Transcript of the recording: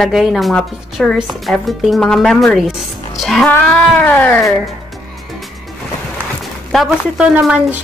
Lagay ng mga pictures, everything, mga memories. Char! Tapos ito naman.